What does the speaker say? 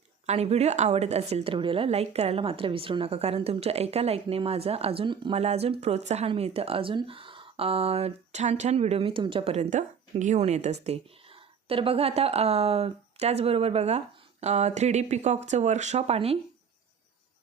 आणि व्हिडिओ आवडत असेल तर व्हिडिओला लाईक करायला मात्र विसरू नका, कारण तुमच्या एका लाईकने मला अजून प्रोत्साहन मिळतं, अजून छान छान व्हिडिओ मी तुमच्यापर्यंत घेऊन येत असते. तर बघा आता त्याचबरोबर बघा 3D पिकॉकचं वर्कशॉप आणि.